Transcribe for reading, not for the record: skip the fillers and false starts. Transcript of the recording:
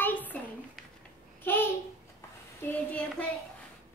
Icing. Okay. Did you put